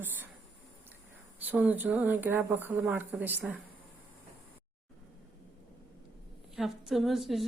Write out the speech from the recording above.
Sonucuna ona göre bakalım arkadaşlar. Yaptığımız